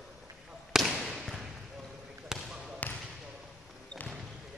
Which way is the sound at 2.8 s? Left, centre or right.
Left.